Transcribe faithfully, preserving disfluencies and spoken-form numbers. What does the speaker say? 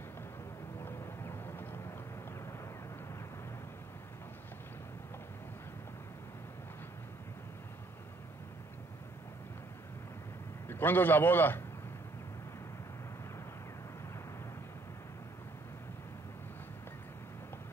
¿Y cuándo es la boda?